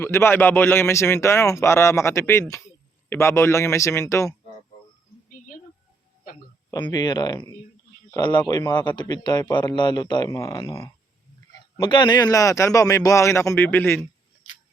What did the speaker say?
Di ba, ibabaw lang yung may semento ano, para makatipid. Ibabaw lang yung may semento. Pambira. Kala ko ay makakatipid tayo para lalo tayo maano. Magkano yun lahat? Halimbawa, may buhangin akong bibilhin.